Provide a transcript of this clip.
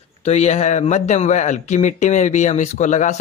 तो यह मध्यम व हल्की मिट्टी में भी हम इसको लगा।